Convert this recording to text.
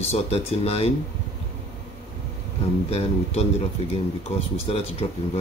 You saw 39, and then we turned it off again because we started to drop in.